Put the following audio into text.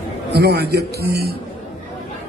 Ọlọ́run á jẹ́ kí.